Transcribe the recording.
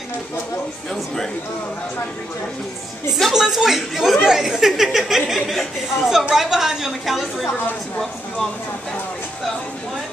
It was great. Simple and sweet. It was great. So right behind you on the count of three, we're going to welcome you all into the family. So 1.